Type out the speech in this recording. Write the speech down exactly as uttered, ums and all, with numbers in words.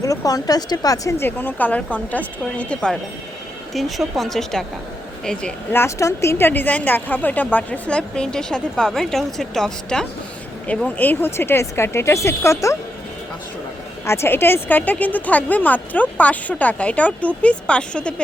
এগুলো কন্ট্রাস্টে পাচ্ছেন, যে কোনো কালার কন্ট্রাস্ট করে নিতে পারবেন, তিনশো পঞ্চাশ টাকা। এই যে লাস্ট অন তিনটা ডিজাইন দেখাবো। এটা বাটারফ্লাই প্রিন্টের সাথে পাবেন। এটা হচ্ছে টপসটা এবং এই হচ্ছে এটা স্কার্ট। এটার সেট কত? আচ্ছা, এটা স্কার্টটা কিন্তু থাকবে মাত্র পাঁচশো টাকা। এটাও টু পিস পাঁচশোতে।